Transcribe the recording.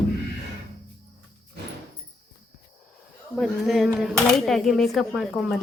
ಮದುವೆ. ಲೈಟಾಗಿ ಮೇಕಪ್ ಮಾಡ್ಕೊಂಬರ್ಲಿ.